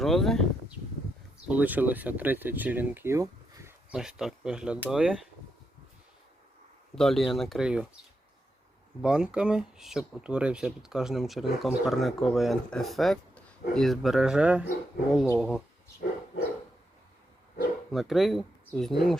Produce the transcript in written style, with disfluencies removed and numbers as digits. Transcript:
Рози. Получилося 30 черенків. Ось так виглядає. Далі я накрию банками, щоб утворився під кожним черенком парниковий ефект і збереже вологу. Накрию і зніму.